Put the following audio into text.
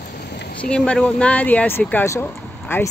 Sin embargo, nadie hace caso a